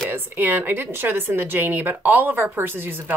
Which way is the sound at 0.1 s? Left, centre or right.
Right.